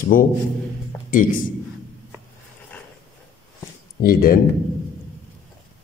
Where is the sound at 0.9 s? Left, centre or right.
Centre.